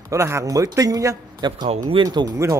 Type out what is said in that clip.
Đó là hàng mới tinh nhá, nhập khẩu nguyên thùng nguyên hộp.